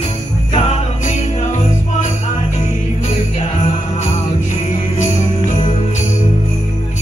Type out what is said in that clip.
God only knows what I'd be without you.